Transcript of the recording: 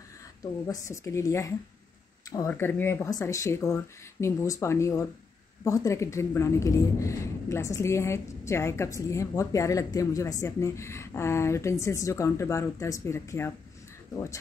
तो बस उसके लिए लिया है। और गर्मी में बहुत सारे शेक और नींबू पानी और बहुत तरह के ड्रिंक बनाने के लिए ग्लासेस लिए हैं, चाय कप्स लिए हैं, बहुत प्यारे लगते हैं मुझे वैसे अपने यूटेंसिल्स जो काउंटर बार होता है उस पर रखे आप तो अच्छा।